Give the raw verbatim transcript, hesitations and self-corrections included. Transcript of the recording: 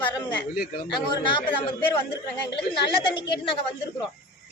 வரோங்க. நாங்க ஒரு நாற்பது ஐம்பது பேர் வந்திருக்கிறோங்க. எங்களுக்கு நல்ல தண்ணி கேட்டு நாங்க வந்திருக்கிறோம்.